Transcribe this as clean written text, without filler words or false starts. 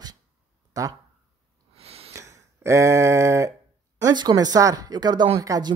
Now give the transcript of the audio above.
Tá? Antes de começar, eu quero dar um recadinho.